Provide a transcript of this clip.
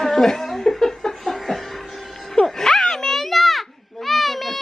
Ay, Mena! Ay,